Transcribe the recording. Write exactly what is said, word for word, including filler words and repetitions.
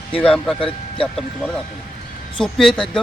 हे व्यायाम प्रकार आहेत ते आता मी तुम्हाला दाखवले. सोपे आहेत एकदम.